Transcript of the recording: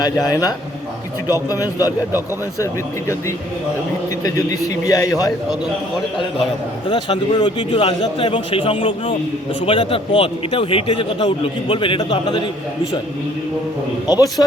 যায় না, কিছু ডকুমেন্টস দরকার। ডকুমেন্টসের ভিত্তিতে যদি সিবিআই হয়, তদন্ত করে, তাহলে ধরা পড়বে। দাদা, শান্তিপুরের ঐতিহ্য রাসযাত্রা এবং সেই সংলগ্ন শোভাযাত্রার পথ, এটাও হেরিটেজের কথা উঠলো, কি বলবেন? এটা তো আপনাদেরই বিষয়। অবশ্যই।